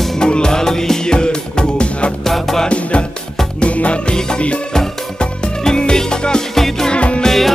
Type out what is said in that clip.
Mula lieur ku harta banda nu ngabibita. Ini ka kidul.